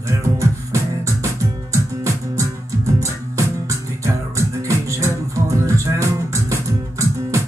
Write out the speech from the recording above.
They're all fed. Guitar in the case, heading for the town.